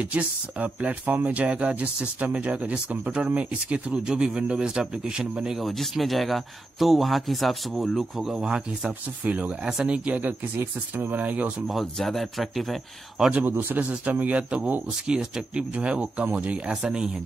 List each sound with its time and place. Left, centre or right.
0.0 s speech: right
5.6 s speech: centre; by 10.2 s right
10.2 s speech: right
11.7 s speech: centre
13.5 s a man's voice: right
13.7 s speech: right
15.0 s speech: centre